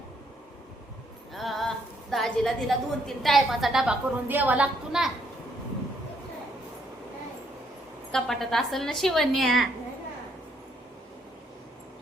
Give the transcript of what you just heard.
दाजीला दिला 2-3 टायमाचा डबा करून द्यावा लागतो ना. कपाटात असेल ना शिवण्या.